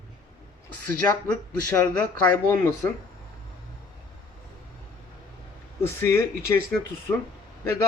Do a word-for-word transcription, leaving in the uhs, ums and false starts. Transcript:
Sıcaklık dışarıda kaybolmasın. Isıyı içerisinde tutsun ve daha